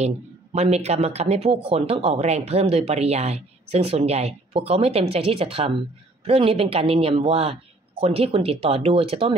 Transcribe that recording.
มันเป็นการบังคับให้ผู้คนต้องออกแรงเพิ่มโดยปริยาย ซึ่งส่วนใหญ่พวกเขาไม่เต็มใจที่จะทำ เรื่องนี้เป็นการเน้นย้ำว่าคนที่คุณติดต่อด้วยจะต้อง